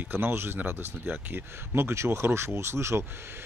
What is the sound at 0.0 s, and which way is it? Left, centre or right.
Speech, right.